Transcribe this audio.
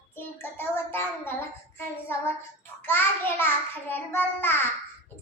चिलकत होता अंगाला खांद्यावर फुका गेला खरल बल्ला.